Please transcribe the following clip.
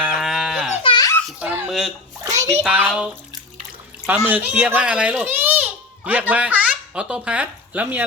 มีปลาหมึก มีเต่า ปลาหมึกเรียกว่าอะไรลูก เรียกว่าออโตพัสแล้วมี